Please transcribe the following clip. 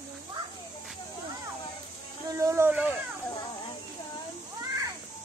Lo.